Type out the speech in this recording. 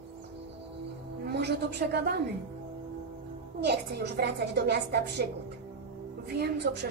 Może to przegadamy. Nie chcę już wracać do miasta przygód. Wiem, co